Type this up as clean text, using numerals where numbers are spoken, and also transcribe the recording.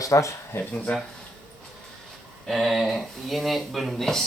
Arkadaşlar hepinize yeni bölümdeyiz.